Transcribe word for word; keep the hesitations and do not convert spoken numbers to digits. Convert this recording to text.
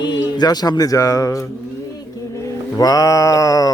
যাও, সামনে যাও। ওয়াও।